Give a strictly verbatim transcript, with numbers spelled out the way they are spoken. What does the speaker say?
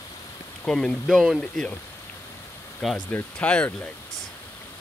Coming down the hill, 'cause they're tired legs.